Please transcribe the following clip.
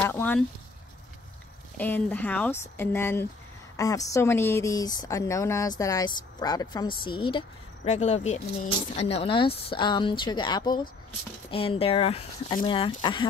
That one in the house, and then I have so many of these annonas that I sprouted from seed, regular Vietnamese annonas, sugar apples, and there, I mean, I have